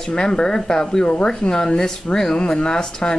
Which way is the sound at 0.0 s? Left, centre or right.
Centre.